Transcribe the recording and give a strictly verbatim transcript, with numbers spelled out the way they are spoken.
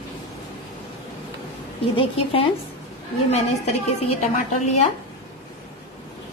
ये देखिए फ्रेंड्स, ये मैंने इस तरीके से ये टमाटर लिया।